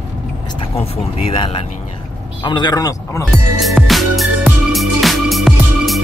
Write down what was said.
Está confundida la niña. Vámonos, garrunos, vámonos.